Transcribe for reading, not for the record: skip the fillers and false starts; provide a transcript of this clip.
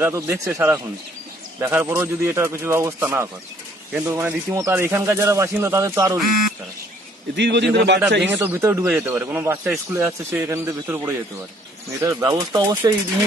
এরা তো দেখছে সারাক্ষণ, দেখার পরেও যদি এটার কিছু ব্যবস্থা না করে, কিন্তু মানে রীতিমতো আর এখানকার যারা বাসিন্দা তাদের তো আরো রিস্ক। তারা দীর্ঘদিন ধরে বাচ্চা ভেঙে তো ভিতরে ঢুকে যেতে পারে, কোনো বাচ্চা স্কুলে যাচ্ছে সে এখান থেকে ভিতরে পড়ে যেতে পারে। এটার ব্যবস্থা অবশ্যই।